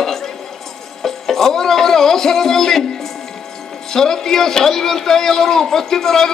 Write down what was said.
ಅವರವರ ಆಸನದಲ್ಲಿ ಸರತಿಯ ಸಾಲಿನಂತೆ ಎಲ್ಲರೂ ಉಪಸ್ಥಿತರಾಗ.